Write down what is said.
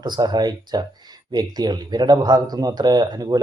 സഹായിച്ച വ്യക്തികൾ, ഇവരുടെ ഭാഗത്തുനിന്നും അത്ര അനുകൂല.